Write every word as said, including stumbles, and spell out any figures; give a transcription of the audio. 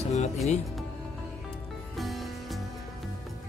Sangat ini.